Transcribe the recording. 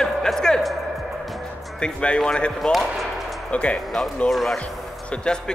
That's good. Think where you want to hit the ball. Okay, now no rush. So just